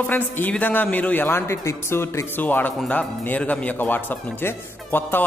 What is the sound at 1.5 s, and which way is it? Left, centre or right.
A man's voice, left.